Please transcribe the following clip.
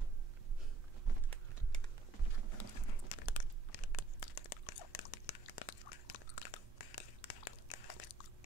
(no speech)